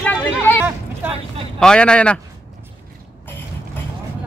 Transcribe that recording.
Oh, yan na, yan na.